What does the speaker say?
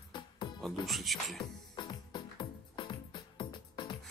Подушечки.